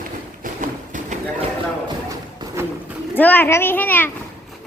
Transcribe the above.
જો આ રવિ હે ને.